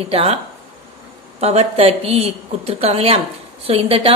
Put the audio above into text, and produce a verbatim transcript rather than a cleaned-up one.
Theta power thirty கொடுத்துருக்காங்க இல்லையா? So இந்த டேர்ம்.